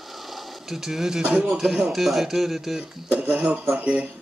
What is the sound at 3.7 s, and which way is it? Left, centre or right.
Speech, right.